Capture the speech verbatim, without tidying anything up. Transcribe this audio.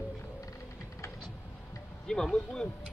Дима, мы будем.